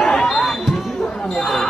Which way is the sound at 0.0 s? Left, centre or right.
Centre.